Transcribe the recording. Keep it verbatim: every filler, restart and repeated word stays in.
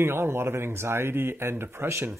On a lot of anxiety and depression.